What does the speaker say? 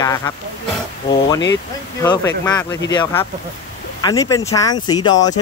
ครับ โอ้วันนี้ perfect มากเลยทีเดียวครับ อันนี้เป็นช้างสีดอใช่